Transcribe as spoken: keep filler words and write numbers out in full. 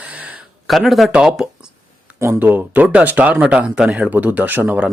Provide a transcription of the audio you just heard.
ಕನ್ನಡದ ಟಾಪ್ ಒಂದು ದೊಡ್ಡ ಸ್ಟಾರ್ ನಟ ಅಂತಾನೆ ಹೇಳ್ಬೋದು ದರ್ಶನ್ ಅವರನ್ನ.